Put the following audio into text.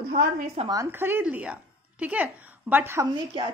उधार में सामान खरीद लिया, ठीक है, बट हमने क्या